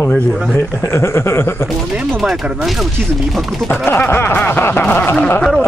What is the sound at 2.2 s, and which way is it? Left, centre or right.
Speech, centre.